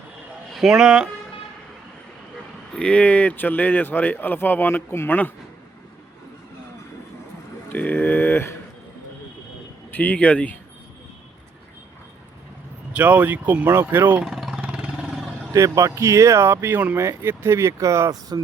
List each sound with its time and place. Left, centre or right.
0.5 s speech: centre
2.7 s speech: centre
7.7 s speech: left
9.9 s speech: centre
12.9 s speech: centre
14.3 s vehicle: centre
14.6 s vehicle: centre
15.5 s speech: right
18.1 s speech: right